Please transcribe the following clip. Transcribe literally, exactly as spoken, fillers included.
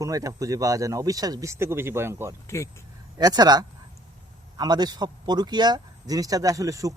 এটা খুঁজে পাওয়া যায় না। অবিশ্বাস বিষ থেকেও বেশি ভয়ঙ্কর। ঠিক। এছাড়া আমাদের সব পরকীয়া জিনিসটাতে আসলে সুখ।